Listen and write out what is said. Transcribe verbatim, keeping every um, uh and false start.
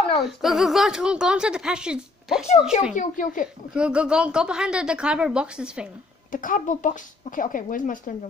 No, it's Go, go, go, go, go inside the passage. Okay, okay, okay, okay, okay. Go, go, go, go behind the, the cardboard boxes thing. The cardboard box. Okay, okay. Where's my stone?